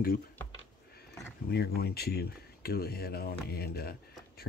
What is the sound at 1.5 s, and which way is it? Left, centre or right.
Speech, left.